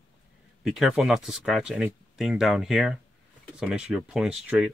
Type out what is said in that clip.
Be careful not to scratch anything down here. So make sure you're pulling straight.